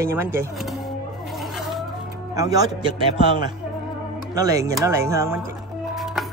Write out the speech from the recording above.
Nha mấy anh chị. Áo gió chụp giật đẹp hơn nè, nó liền, nhìn nó liền hơn mấy anh chị.